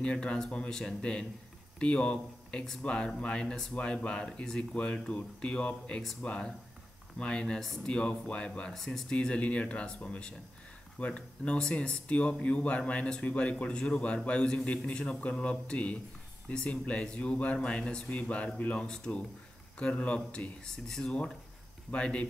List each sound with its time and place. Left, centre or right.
0.0 s speech: centre
8.7 s speech: centre
9.1 s speech: centre